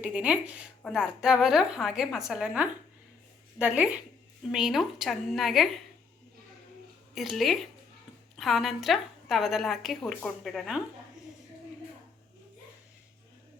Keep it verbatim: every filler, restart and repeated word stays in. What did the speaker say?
ಇಟ್ಟಿದ್ದೀನಿ. ಒಂದು ಅರ್ಧ ಅವರು ಹಾಗೆ ಮಸಾಲೆನದಲ್ಲಿ ಮೀನು ಚೆನ್ನಾಗೆ ಇರಲಿ. ಆನಂತರ ತವದಲ್ಲಿ ಹಾಕಿ ಹುರ್ಕೊಂಡು ಬಿಡೋಣ.